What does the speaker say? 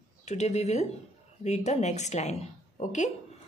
Today we will read the next line. Okay?